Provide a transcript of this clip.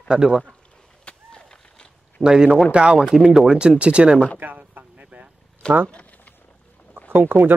Là được rồi. Này thì nó còn cao mà, thì mình đổ lên trên này mà. Hả? Không, không cho.